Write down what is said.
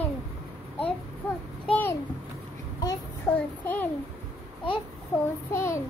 F for pen. F for pen. F for pen.